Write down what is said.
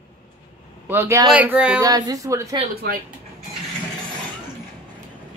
Well, guys, this is what the chair looks like.